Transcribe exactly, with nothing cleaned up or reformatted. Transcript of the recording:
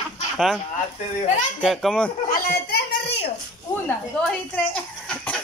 ¿Ah? ¿Qué, cómo? A la de tres me río. Una, dos y tres.